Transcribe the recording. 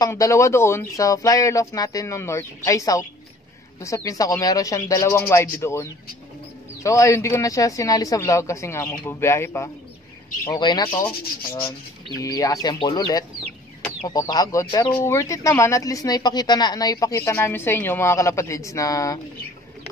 Pang dalawa doon sa flyer loft natin ng north, ay south. Doon sa pinsan ko, meron siyang dalawang YB doon. So ayun, di ko na siya sinali sa vlog kasi nga magbabiyahe pa. Okay na to. Ayun, i-assemble ulit. Mapapagod, pero worth it naman. At least naipakita namin sa inyo mga kalapatids na.